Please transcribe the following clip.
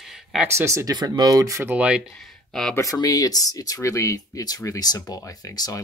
access a different mode for the light. But for me, it's really simple, I think. So I